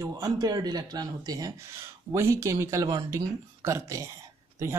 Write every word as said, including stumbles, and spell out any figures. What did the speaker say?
जो unpaired electron होते हैं वही केमिकल बॉन्डिंग करते हैं। तो यहाँ।